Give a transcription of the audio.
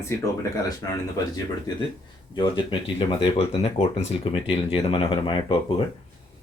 Fancy ടോപ്പിന്റെ കളക്ഷനാണ് ഇന്ന് പരിചയപ്പെടുത്തിയത്. ജോർജറ്റ് മെറ്റീരിയലും അതേപോലെ തന്നെ കോട്ടൺ സിൽക്ക് മെറ്റീരിയലും ചെയ്ത മനോഹരമായ ടോപ്പുകൾ.